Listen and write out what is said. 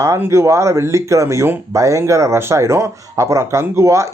4 வார வெள்ளிக்கிழமையும் பயங்கர ரஷ் ஆகிடும். அப்புறம் கங்குவா.